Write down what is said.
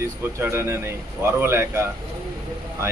తీసుకొచ్చాడనని ఓర్వలేక.